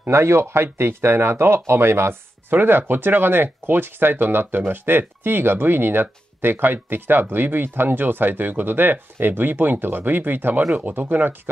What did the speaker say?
内容入っていきたいなと思います。それではこちらがね、公式サイトになっておりまして、T が V になって帰ってきた VV 誕生祭ということで、V ポイントが VV 貯まるお得な企